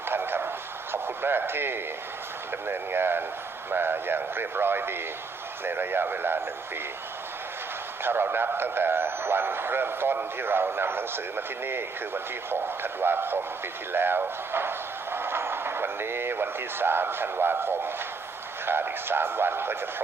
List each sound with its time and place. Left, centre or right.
0.1 s a sound: right
2.5 s speech: right
8.0 s speech: right